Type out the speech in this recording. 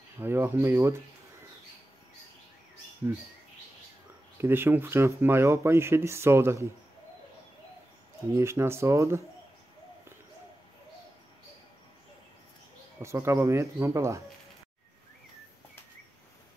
Aí eu arrumei outro. Aqui deixei um chanfro maior para encher de solda aqui. Enche na solda. Passou o acabamento, vamos para lá.